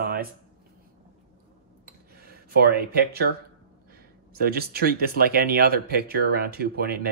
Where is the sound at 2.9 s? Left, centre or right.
Right.